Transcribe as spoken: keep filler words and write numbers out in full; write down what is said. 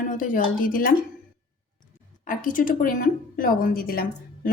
মতো জল দিয়ে দিলাম আর কিছুটা পরিমাণ লবণ দিয়ে দিলাম।